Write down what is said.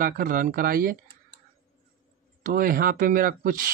Run कराइए। तो यहाँ पे मेरा कुछ।